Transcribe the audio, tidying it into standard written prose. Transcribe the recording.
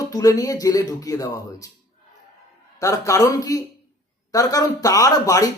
তুলে নিয়ে জেলে ঢুকিয়ে দেওয়া হয়েছে। তার কারণ কি? তার কারণ তার বাড়ি।